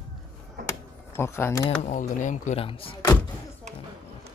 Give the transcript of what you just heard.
Orqani ham, oldini ham ko'ramiz.